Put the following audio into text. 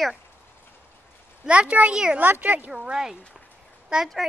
Left, right ear. Left, right. Right. Left, right.